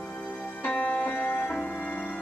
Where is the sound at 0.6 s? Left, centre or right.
Left.